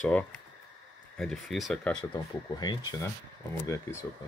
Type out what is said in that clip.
Só é difícil, a caixa tá um pouco rente, né? Vamos ver aqui se eu consigo.